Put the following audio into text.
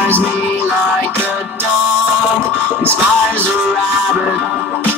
Me like a dog inspires a rabbit.